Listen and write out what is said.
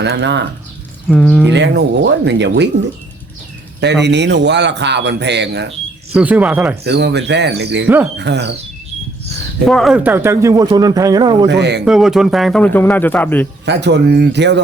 หน้า อืม ทีแรกหนูก็โอ๊ยมันอย่าวิ่งดิแต่ทีนี้หนูว่าราคามันแพงอะ ซื้อมาเท่าไหร่ ซื้อมาเป็นแสนเล็ก เหรอ เพราะเออแต่จริงๆวัวชนมันแพงอยู่นะวัวชน แพง เออวัวชนแพงต้องผู้ชมน่าจะทราบดี ๆถ้าชนเที่ยว